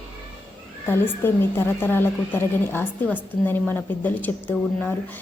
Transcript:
తలిస్తే మీ తరతరాలకు తరగని ఆస్తి వస్తుందని మన పెద్దలు చెప్తూ ఉన్నారు.